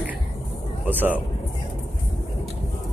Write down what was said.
What's up?